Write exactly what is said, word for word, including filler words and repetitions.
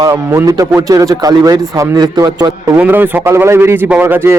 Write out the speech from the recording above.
মন্দিরটা পড়ছে, এটা হচ্ছে কালীবাড়ির সামনে দেখতে পাচ্ছ। তো বন্ধুরা, আমি সকালবেলায় বেরিয়েছি বাবার কাছে।